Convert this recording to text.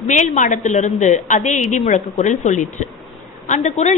மேல் மாடத்திலிருந்து அதே இடிமுழக்க குரல் சொல்லிற்று. அந்த குரல்.